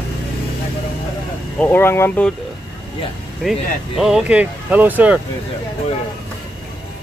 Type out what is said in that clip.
Oh, orang rambut. Yeah. Ini? Yes. Oh, okay. Hello, sir. Yes, sir.